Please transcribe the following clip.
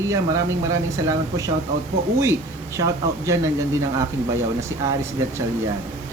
Maraming maraming salamat po. Shout out po. Uy, shout out dyan. Nandyan din ang aking bayaw na si Aris Gatchalian.